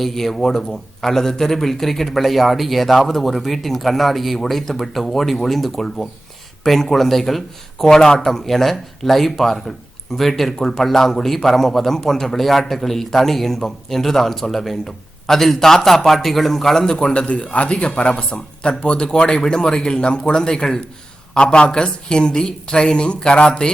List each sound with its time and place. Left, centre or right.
0.0 s a man's voice: centre